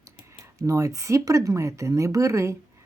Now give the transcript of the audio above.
Ну а ці предмети не бери.